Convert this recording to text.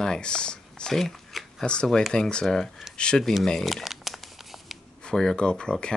Nice. See? That's the way things should be made for your GoPro camera.